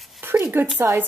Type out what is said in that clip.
Pretty good size.